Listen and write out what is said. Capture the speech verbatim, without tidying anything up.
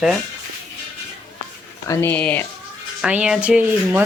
અને અહીંયા છે એ.